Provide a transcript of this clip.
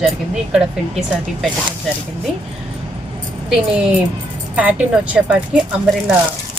జరిగింది. ఇక్కడ ఫిల్టీస్ అది పెట్టడం జరిగింది. దీని ప్యాటర్న్ వచ్చేపాటికి అంబ్రెల్లా.